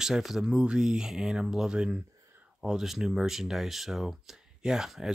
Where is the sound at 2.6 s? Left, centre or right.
Centre.